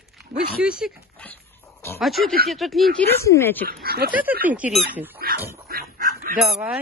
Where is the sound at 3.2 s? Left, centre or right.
Centre.